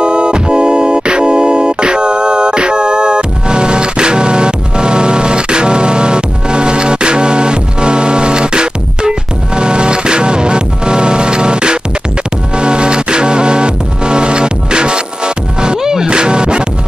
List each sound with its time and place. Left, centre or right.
0.0 s music: right
16.1 s music: right